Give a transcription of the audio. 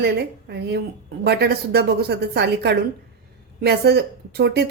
आणि बटाटासुद्धा बघू शकता, साली काढून मी असं छोटे.